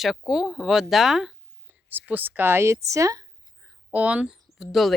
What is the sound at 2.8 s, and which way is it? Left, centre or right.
Speech, right.